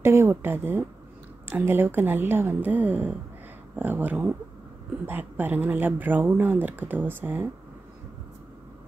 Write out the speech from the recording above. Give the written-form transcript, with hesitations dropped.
ஒட்டவே ஒட்டாது, அந்தளவுக்கு நல்லா வந்து வரும். பேக் பாருங்கள், நல்லா ப்ரௌனாக வந்திருக்கு தோசை.